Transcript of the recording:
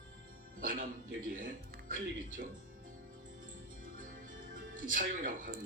안함 여기에 클릭 있죠. 사용이라고 하면.